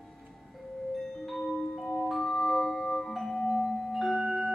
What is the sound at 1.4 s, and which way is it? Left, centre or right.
Music, centre.